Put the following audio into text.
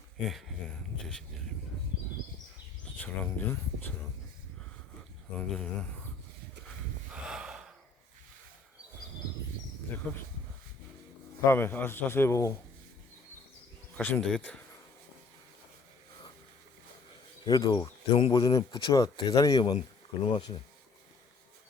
예, 제 신전입니다. 천왕전, 천왕전에는 네, 갑시다. 다음에 아주 자세히 보고 가시면 되겠다. 얘도 대웅보전의 부처가 대단히 위험한 걸음하시네.